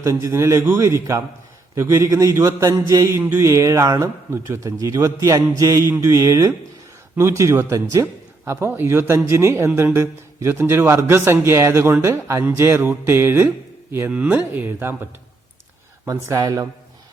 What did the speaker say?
ഇതിനെ ലഘൂകരിക്കാം. ലഘൂകരിക്കുന്ന 25 × 7 ആണ് 125. 25 × 7 125. അപ്പോൾ 25-ന് എന്തുണ്ട്? 25 ഒരു വർഗസംഖ്യ ആയതുകൊണ്ട് 5√7 എന്ന് എഴുതാൻ പറ്റും. മനസ്സിലായല്ലോ?